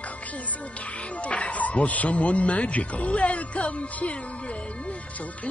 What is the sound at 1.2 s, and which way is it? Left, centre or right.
Speech, left.